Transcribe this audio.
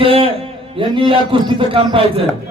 यांनी या कुस्तीचं काम पाहायचं.